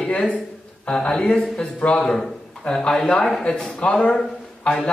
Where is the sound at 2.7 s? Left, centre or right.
Centre.